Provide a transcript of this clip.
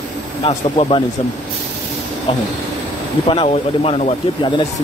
Na astop aba ne nsam. Ɔho nipa no a ɔde ma no no, wapiapia ade no asisi.